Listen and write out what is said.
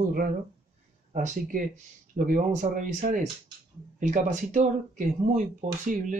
Muy raro. Así que lo que vamos a revisar es el capacitor, que es muy posible.